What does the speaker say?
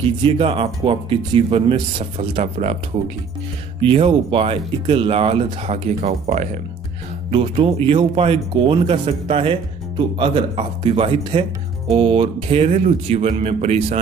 कीजिएगा, आपको आपके जीवन में सफलता प्राप्त होगी। यह उपाय एक लाल धागे का उपाय है। दोस्तों, यह उपाय कौन कर सकता है? तो अगर आप विवाहित हैं और घरेलू जीवन में परेशान।